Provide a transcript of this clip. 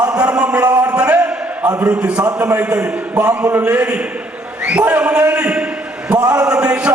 ధర్మం నిలబడితేనే అభివృద్ధి సాధ్యమవుతుంది. బాంబులు లేని, భయం లేని భారతదేశ.